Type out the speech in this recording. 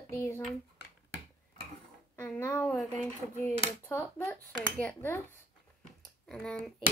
These on. And now we're going to do the top bit, so get this, and then a